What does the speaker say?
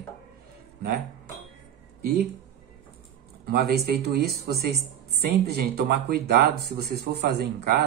né? E uma vez feito isso, vocês sempre, gente, tomar cuidado se vocês for fazer em casa.